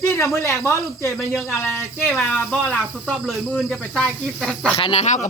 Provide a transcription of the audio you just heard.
พี่น่ะมื้อแรกบ่ลูกเจมาเยิงอะไร เจ้มาบ่ลาวสต็อปเลย มื้ออื่นจะไปใต้กินแต่ ขนาดเฮาก็